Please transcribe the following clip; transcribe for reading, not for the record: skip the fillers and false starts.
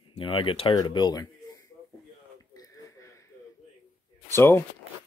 You know, I get tired of building. So,